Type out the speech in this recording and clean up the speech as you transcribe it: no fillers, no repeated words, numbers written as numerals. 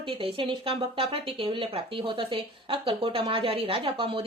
तैसे निष्काम भक्ता प्रती कैवल्य प्राप्ती होत असे. अक्कलकोट महाजारी राजाप्पा मोदी.